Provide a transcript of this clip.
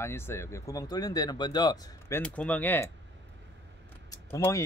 많이 있어요. 구멍 뚫린 데는 먼저 맨 구멍에 구멍이.